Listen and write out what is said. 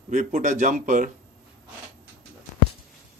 We put a jumper.